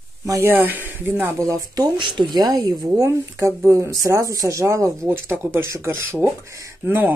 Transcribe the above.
Моя вина была в том, что я его как бы сразу сажала вот в такой большой горшок, но